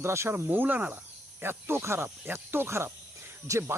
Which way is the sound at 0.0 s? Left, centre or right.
Right.